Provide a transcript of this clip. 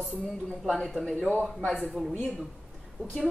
Nosso mundo num planeta melhor, mais evoluído? O que